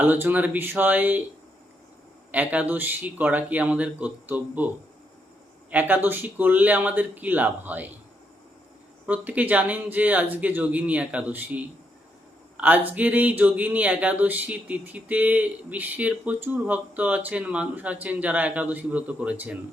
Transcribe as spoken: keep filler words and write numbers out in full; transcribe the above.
আলোচনার বিষয়, একাদশী করা কি আমাদের কর্তব্য? একাদশী করলে আমাদের কি লাভ হয়? প্রত্যেকে জানেন যে আজকে যোগিনী একাদশী। আজকের এই যোগিনী একাদশী তিথিতে বিশ্বের প্রচুর ভক্ত আছেন, মানুষ আছেন যারা একাদশী ব্রত করেছেন।